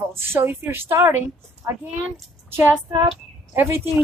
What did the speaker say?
So if you're starting, again, chest up, everything.